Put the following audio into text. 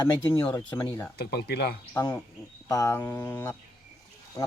May junior sa Manila. Tagpang pila? Pang.